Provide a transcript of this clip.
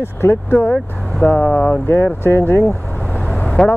Click to it, the gear changing. But.